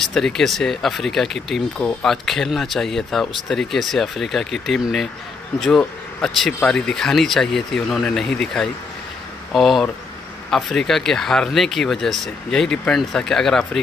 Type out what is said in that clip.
जिस तरीके से अफ्रीका की टीम को आज खेलना चाहिए था, उस तरीके से अफ्रीका की टीम ने जो अच्छी पारी दिखानी चाहिए थी उन्होंने नहीं दिखाई। और अफ्रीका के हारने की वजह से यही डिपेंड था कि अगर अफ्रीका।